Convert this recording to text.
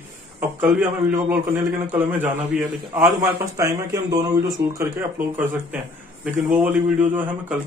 अब कल भी हमें वीडियो अपलोड करनी है, लेकिन कल हमें जाना भी है। लेकिन आज हमारे पास टाइम है कि हम दोनों वीडियो शूट करके अपलोड कर सकते हैं, लेकिन वो वाली वीडियो जो है हमें कल।